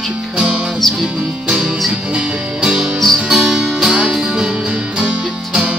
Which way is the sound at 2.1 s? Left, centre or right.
Centre.